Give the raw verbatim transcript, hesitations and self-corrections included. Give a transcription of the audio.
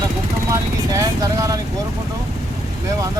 కుటుంబానికి న్యాయం జరగాలని కోరుకుంటూ మేము అందరం.